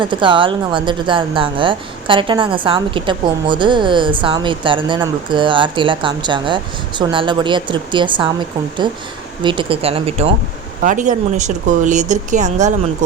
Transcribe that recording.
ஆளுங்க வந்துட்டு தான் இருந்தாங்க. கரெக்டாக நாங்கள் சாமி கிட்டே போகும்போது சாமி திறந்து நம்மளுக்கு ஆர்த்தியெல்லாம் காமிச்சாங்க. ஸோ நல்லபடியாக திருப்தியாக சாமி கும்பிட்டு வீட்டுக்கு கிளம்பிட்டோம். பாடிகாட் முனீஸ்வரர் கோவில் எதிர்க்கே அங்காளம்மன்.